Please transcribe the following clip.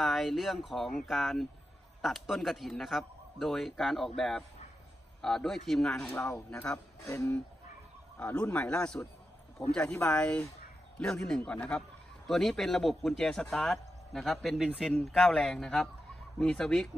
เรื่องของการ ตัดต้นกระถินนะครับ โดยการออกแบบ ด้วยทีมงานของเรานะครับ เป็น รุ่นใหม่ล่าสุด ผมจะอธิบาย เรื่องที่ 1 ก่อนนะครับ ตัวนี้เป็นระบบกุญแจสตาร์ทนะครับ เป็นเบนซิน 9 แรงนะครับ มีสวิตช์